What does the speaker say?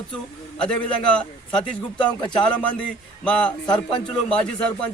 అదేవిధంగా సతీష్ గుప్తా, ఇంకా చాలా మంది మా సర్పంచులు, మాజీ సర్పంచ్.